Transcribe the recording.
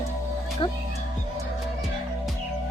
Kom.